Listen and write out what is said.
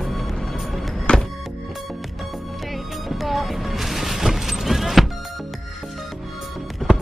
Okay, thank you po.